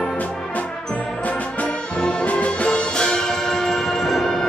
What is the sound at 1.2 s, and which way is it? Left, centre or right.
Brass instrument, left.